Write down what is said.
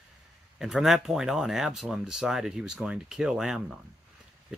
And from that point on, Absalom decided he was going to kill Amnon. It